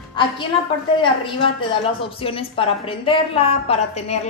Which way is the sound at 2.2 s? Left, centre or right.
Centre.